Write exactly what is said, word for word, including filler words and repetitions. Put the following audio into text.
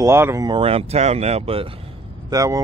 A lot of them around town now, but that one.